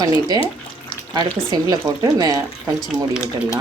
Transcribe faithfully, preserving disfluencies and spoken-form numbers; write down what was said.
பண்ணிவிட்டு அடுப்பு சிம்மில் போட்டு மே கொஞ்சம் மூடி விட்டுடலாம்.